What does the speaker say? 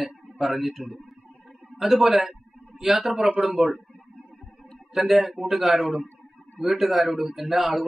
പറഞ്ഞിട്ടുണ്ട്. അതുപോലെ യാത്ര പുറപ്പെടുമ്പോൾ തന്റെ കൂട്ടുകാരോടും വീട്ടുകാരോടും എല്ലാ ആളുകളോടും.